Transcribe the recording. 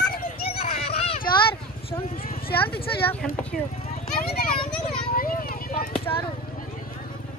चार। श्याम पीछे हो जा। श्याम पीछे हो। चार हो।